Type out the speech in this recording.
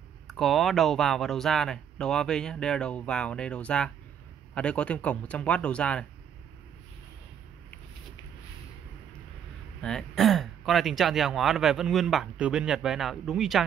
Có đầu vào và đầu ra này, đầu AV nhé, đây là đầu vào, đây là đầu ra. Ở đây có thêm cổng 100W đầu ra này. Đấy. Con này tình trạng thì hàng hóa về vẫn nguyên bản từ bên Nhật về nào, đúng y chang.